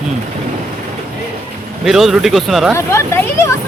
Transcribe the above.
మీరు రోజు డ్యూటీకి వస్తున్నారా? రోజు డైలీ.